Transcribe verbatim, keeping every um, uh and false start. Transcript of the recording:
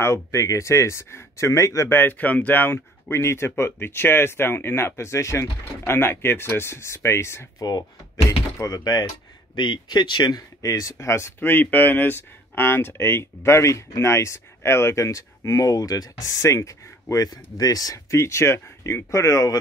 How big it is. To make the bed come down, we need to put the chairs down in that position, and that gives us space for the for the bed. The kitchen is has three burners and a very nice elegant molded sink with this feature. You can put it over.